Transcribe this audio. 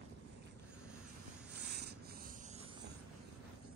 (no speech)